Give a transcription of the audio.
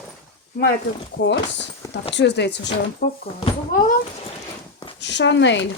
Майкл Корс. Так, цю, здається, вже вам показувала. Шанель.